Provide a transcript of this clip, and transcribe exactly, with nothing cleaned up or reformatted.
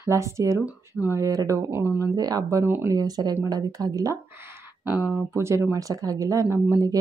Last year ಎರಡು ಅಂದರೆ ಹಬ್ಬನೂ ಸರಿಯಾಗಿ ಮಾಡೋದಕ್ಕಾಗಿಲ್ಲ, ಪೂಜೆನೂ ಮಾಡ್ಸೋಕ್ಕಾಗಿಲ್ಲ. ನಮ್ಮ ಮನೆಗೆ.